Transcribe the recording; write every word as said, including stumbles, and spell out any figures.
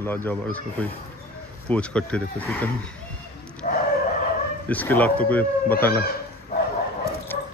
लाजवाब। इसका कोई पूछ कट्टे देखो इसकी, इसके लाख तो कोई बताना।